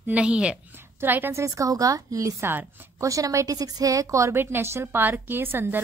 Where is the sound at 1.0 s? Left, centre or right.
Right.